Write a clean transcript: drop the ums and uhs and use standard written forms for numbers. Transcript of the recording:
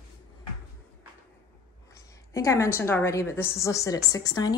I think I mentioned already, but this is listed at $6.99.